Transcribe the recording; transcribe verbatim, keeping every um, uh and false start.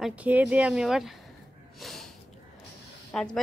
আর খেয়ে দিয়ে আমি আবার কাজ।